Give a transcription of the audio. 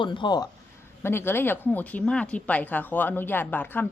นพ้อ บัดนี้ก็เลยอยากรู้ที่มาที่ไปค่ะ ขออนุญาตบาดคำ